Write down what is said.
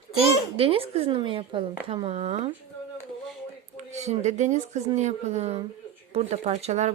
Deniz kızını mı yapalım? Tamam. Şimdi deniz kızını yapalım. Burada parçalar.